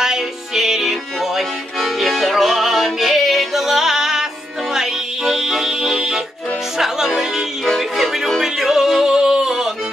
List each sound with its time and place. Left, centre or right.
0.0 s music: centre
7.1 s music: centre